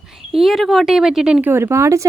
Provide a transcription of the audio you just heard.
ഈ ഒരു കോട്ടയെ പറ്റിയിട്ട് എനിക്ക് ഒരുപാട്